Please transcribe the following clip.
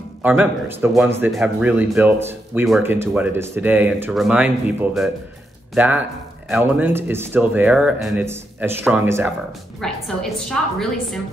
Our members, the ones that have really built WeWork into what it is today, and to remind people that that element is still there and it's as strong as ever. Right, so it's shot really simply.